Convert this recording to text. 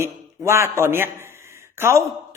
ว่าตอนนี้ เขา